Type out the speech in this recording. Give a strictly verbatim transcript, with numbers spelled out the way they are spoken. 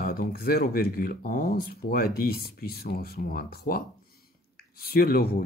Donc zéro virgule onze fois dix puissance moins trois sur le volume.